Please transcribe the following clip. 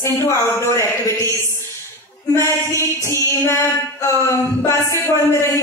Into outdoor activities. मैं athlete थी, मैं बास्केटबॉल में रही।